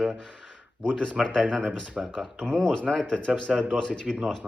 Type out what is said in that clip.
бути смертельна небезпека. Тому, знаєте, це все досить відносно.